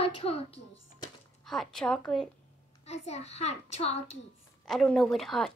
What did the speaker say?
Hot Talkies. Hot chocolate? I said hot talkies. I don't know what hot